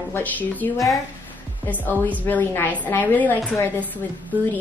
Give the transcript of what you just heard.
What shoes you wear is always really nice, and I really like to wear this with booties.